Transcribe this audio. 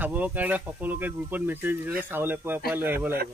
খাবৰ কাৰণে সকলোকে গ্ৰুপত মেছেজ দিছে যে চাউল এপোৱা এপোৱা লৈ আহিব লাগিব।